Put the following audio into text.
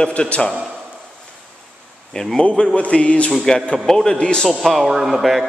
Lift a ton and move it with ease. We've got Kubota diesel power in the back.